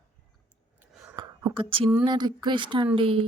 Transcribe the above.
ఒక చిన్న రిక్వెస్ట్ అండి.